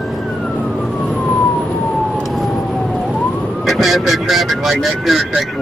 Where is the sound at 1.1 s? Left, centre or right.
Left.